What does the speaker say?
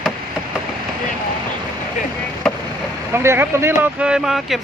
น้องเดียครับตรงนี้เราเคยมาเก็บ